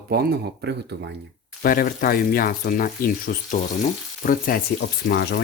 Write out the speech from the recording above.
Повного приготування. Перевертаю м'ясо на іншу сторону. В процесі обсмажування.